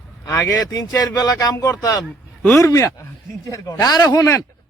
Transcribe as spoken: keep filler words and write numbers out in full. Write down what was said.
আগে তিন চার বেলা কাম করতাম। হুর মিয়া। তিন চার ঘন্টা। আরে শুনেন।